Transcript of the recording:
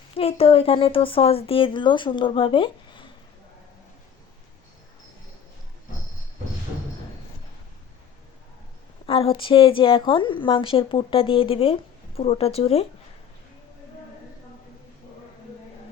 এই তো এখানে তো সস দিয়ে দিল সুন্দরভাবে। আর হচ্ছে যে এখন মাংসের পুরটা দিয়ে দিবে পুরোটা জুড়ে।